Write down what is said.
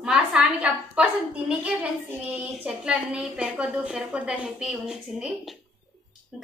మా స్వామికి అప్పసం తిన్నికే ఫ్రెండ్స్ ఇవి చెట్లన్నీ పెరకొద్దు పెరకొద్దు అని చెప్పి ఉంచింది.